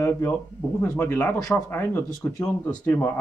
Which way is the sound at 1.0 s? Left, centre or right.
Left.